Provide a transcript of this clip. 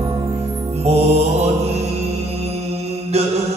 Một đỡ.